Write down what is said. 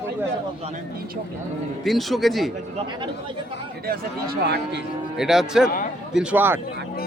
300 KG. এটা আছে 308 KG. এটা হচ্ছে 308।